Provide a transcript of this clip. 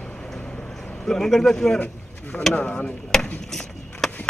ముంగడి.